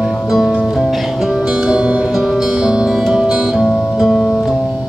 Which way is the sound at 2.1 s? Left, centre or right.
Centre.